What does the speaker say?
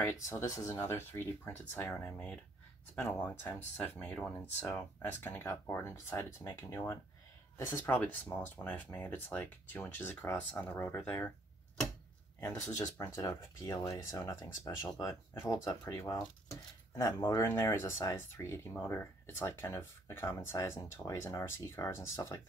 Alright, so this is another 3D printed siren I made. It's been a long time since I've made one, and so I just kind of got bored and decided to make a new one. This is probably the smallest one I've made. It's like 2 inches across on the rotor there. And this was just printed out of PLA, so nothing special, but it holds up pretty well. And that motor in there is a size 380 motor. It's like kind of a common size in toys and RC cars and stuff like